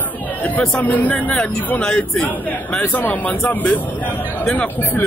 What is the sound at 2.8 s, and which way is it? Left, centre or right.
A man's voice, left.